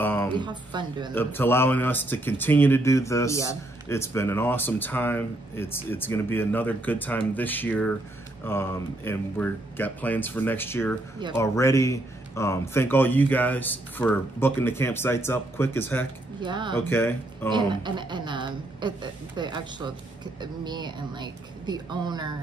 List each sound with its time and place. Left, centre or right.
0.0 s a sound: centre
0.3 s a woman's voice: centre
1.1 s speech: centre
16.3 s a woman's voice: centre
16.8 s speech: centre
17.5 s a woman's voice: centre